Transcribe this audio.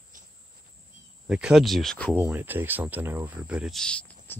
The kudzu's cool when it takes something over, but it's